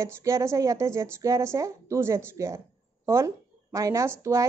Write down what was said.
Square আছে, ইয়াতে Z square আছে, two Z square হ'ল, মাইনাছ টু।